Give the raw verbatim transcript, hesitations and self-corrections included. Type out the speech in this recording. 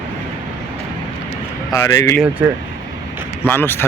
আর এগুলি হচ্ছে মানুষ।